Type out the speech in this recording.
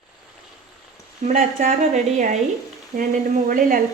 നമ്മുടെ അച്ചാർ റെഡിയായി. ഞാൻ ഇതിന്റെ മുകളിൽ.